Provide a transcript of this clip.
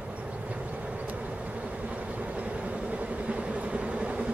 (no speech)